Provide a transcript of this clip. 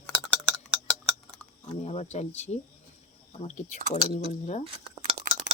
আমি আবার চালছি, আমার কিচ্ছু পড়েনি বন্ধুরা।